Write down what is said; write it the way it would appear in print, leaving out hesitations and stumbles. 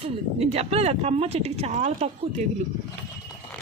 నేను చెప్పలేదు, ఆ తమ్మ చెట్టుకి చాలా తక్కువ తెగులు.